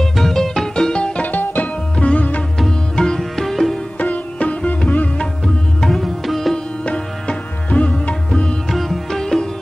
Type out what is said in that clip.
(no speech)